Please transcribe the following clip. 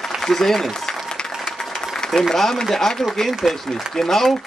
zu sehen ist. Im Rahmen der Agrogentechnik genau